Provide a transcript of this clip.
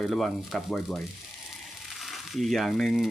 ระวังกลับบ่อยๆ อีกอย่างหนึ่ง